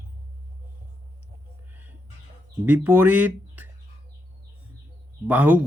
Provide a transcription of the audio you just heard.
বিপরীত বাহু।